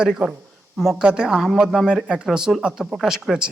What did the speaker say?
করো, মক্কাতে আহমদ নামের এক রসুল আত্মপ্রকাশ করেছে।